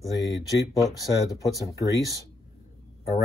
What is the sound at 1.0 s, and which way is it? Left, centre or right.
Speech, centre.